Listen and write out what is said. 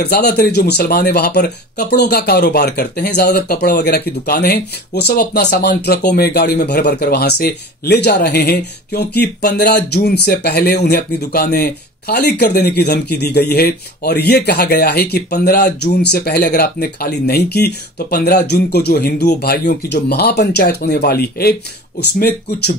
ज्यादातर जो मुसलमान है वहां पर कपड़ों का कारोबार करते हैं, ज्यादातर कपड़ा वगैरह की दुकानें हैं, वो सब अपना सामान ट्रकों में, गाड़ियों में भर भर कर वहां से ले जा रहे हैं, क्योंकि 15 जून से पहले उन्हें अपनी दुकानें खाली कर देने की धमकी दी गई है। और यह कहा गया है कि 15 जून से पहले अगर आपने खाली नहीं की तो 15 जून को जो हिंदू भाइयों की जो महापंचायत होने वाली है उसमें कुछ